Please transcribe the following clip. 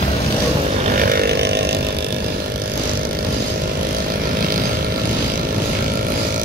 (no speech)